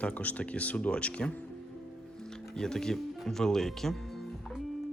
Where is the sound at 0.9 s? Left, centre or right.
Left.